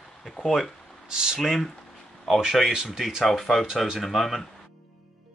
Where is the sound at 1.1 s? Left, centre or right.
Centre.